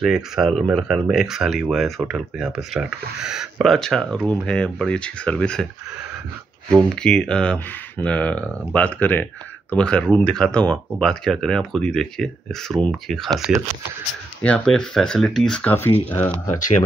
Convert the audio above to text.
एक साल, मेरे ख्याल में एक साल ही हुआ है इस होटल को यहाँ पे स्टार्ट हुए। बड़ा अच्छा रूम है, बड़ी अच्छी सर्विस है। रूम की बात करें तो मैं खैर रूम दिखाता हूँ आपको, बात क्या करें आप खुद ही देखिए इस रूम की खासियत। यहाँ पे फैसिलिटीज़ काफ़ी अच्छी है।